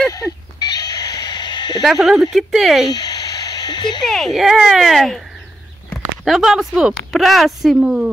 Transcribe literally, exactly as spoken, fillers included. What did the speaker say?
Ele tá falando que tem. O que tem? Yeah. Então vamos pro próximo.